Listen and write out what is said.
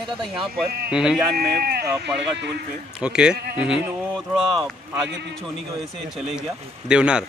का था यहाँ पर कल्याण में पड़गा टोल पे। ओके। लेकिन वो थोड़ा आगे पीछे होने की वजह से चले गया। देवनार।